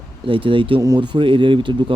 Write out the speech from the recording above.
যাইতে যাইতে উমরপুর এরিয়ার ভিতরে ঢুকা।